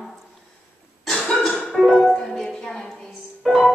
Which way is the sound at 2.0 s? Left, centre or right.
Centre.